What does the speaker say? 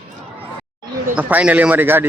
તો ફાઇનલી અમારી ગાડી.